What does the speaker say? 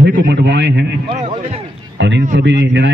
को मुटवाए हैं और इन सभी निर्णायक।